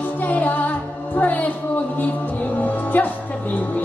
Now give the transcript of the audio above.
Day I pray for evening just to be.